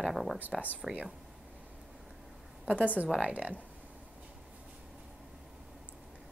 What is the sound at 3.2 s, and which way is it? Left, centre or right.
Speech, right.